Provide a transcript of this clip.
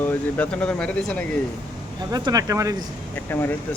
ওই যে বেতন টেতন মেরে দিছে নাকি? হ্যাঁ, বেতন একটা মারি দিছে। একটা মেরে দিতেছে।